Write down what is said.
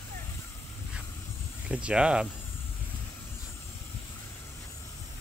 Good job.